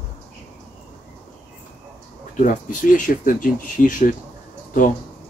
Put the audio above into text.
Która wpisuje się w ten dzień dzisiejszy, to